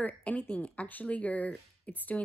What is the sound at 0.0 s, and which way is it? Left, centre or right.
A woman's voice, left.